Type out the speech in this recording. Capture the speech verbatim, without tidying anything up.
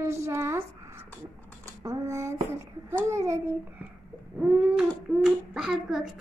الجرس ويوصلكم كل جديد. بحبكم.